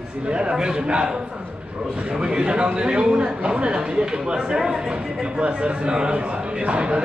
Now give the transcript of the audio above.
Si le da la Yo me quiero sacar un DNU. Ninguna de las medidas que pueda hacer, no puede hacer.